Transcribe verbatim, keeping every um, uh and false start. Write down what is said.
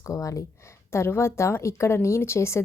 కోవాలి. తరువాత ఇక్కడ నేను చేసే.